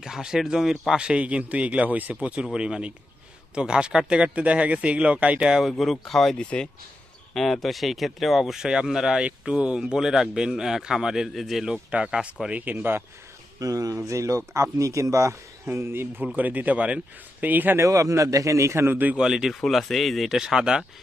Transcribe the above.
ঘাসের জমির পাশেই কিন্তু এগুলা হয়েছে প্রচুর পরিমাণে। তো ঘাস কাটতে কাটতে দেখা গেছে এগুলাও কাইটা ওই গরু খাওয়াই দিছে। তো সেই ক্ষেত্রে অবশ্যই আপনারা একটু বলে রাখবেন খামারের যে লোকটা কাজ করে কিংবা যে লোক আপনি কিংবা ভুল করে দিতে পারেন। তো এইখানেও আপনার দেখেন, এইখানেও দুই কোয়ালিটির ফুল আছে। এই যে এটা সাদা।